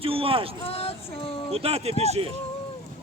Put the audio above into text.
Уважні. Куди ти біжиш?